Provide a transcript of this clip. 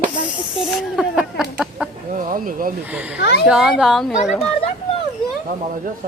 Ben istediğim gibi bakarım. Ya almıyoruz, almıyoruz. Şu anda almıyorum. Bardak lazım. Tamam, alacağız.